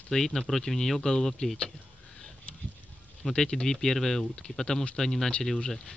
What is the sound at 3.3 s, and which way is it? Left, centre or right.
Speech, left.